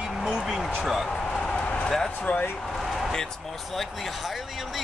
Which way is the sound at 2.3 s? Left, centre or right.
Left.